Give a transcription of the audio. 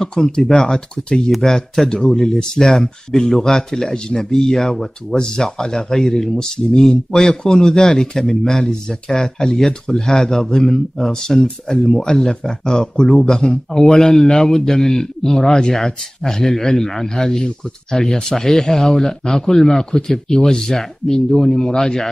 حكم طباعة كتيبات تدعو للإسلام باللغات الأجنبية وتوزع على غير المسلمين ويكون ذلك من مال الزكاة، هل يدخل هذا ضمن صنف المؤلفة قلوبهم؟ أولا لا بد من مراجعة أهل العلم عن هذه الكتب، هل هي صحيحة أو لا؟ ما كل ما كتب يوزع من دون مراجعة.